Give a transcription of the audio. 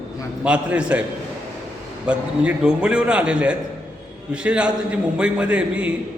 म्हात्रे साहेब म्हणजे डोंबिवलीवरून आलेले आहेत. विशेष आज त्यांची मुंबईमध्ये मी.